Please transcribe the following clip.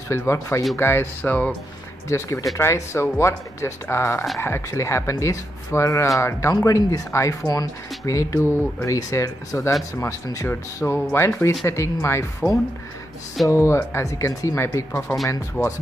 Will work for you guys, so just give it a try. So what just actually happened is, for downgrading this iPhone, we need to reset, so that's must and should. So while resetting my phone, so as you can see, my peak performance was